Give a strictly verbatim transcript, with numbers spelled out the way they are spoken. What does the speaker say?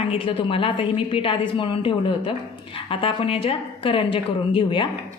सांगितलं तुम्हाला. आता हे मी पीठ आधीच मळून ठेवलं होतं. आता आपण याच्या करंज्या करून घेऊया.